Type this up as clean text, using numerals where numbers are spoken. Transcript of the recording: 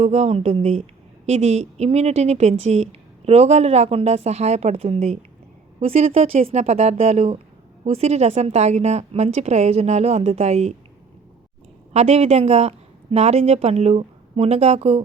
ఎక్కువగా ఉంటుంది. ఇది ఇమ్యూనిటీని పెంచి రోగాలు రాకుండా సహాయపడుతుంది. ఉసిరితో చేసిన పదార్థాలు, ఉసిరి రసం తాగిన మంచి ప్రయోజనాలు అందుతాయి. అదేవిధంగా నారింజ పండ్లు, మునగాకు.